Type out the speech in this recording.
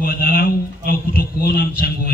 Kuwadharau au kutokuona mchango.